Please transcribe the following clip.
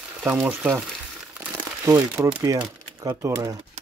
Потому что в той крупе, которая